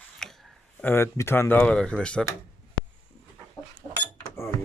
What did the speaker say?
Evet, bir tane daha var arkadaşlar.